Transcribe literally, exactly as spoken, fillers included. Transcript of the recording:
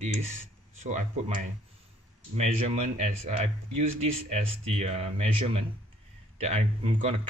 This, so I put my measurement as uh, I use this as the uh, measurement that I'm gonna.